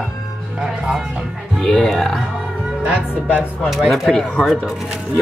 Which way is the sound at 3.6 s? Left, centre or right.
Centre.